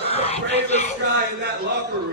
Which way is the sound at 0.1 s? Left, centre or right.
Centre.